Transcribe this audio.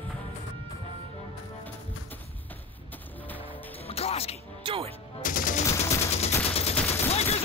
McCloskey, do it! Flankers.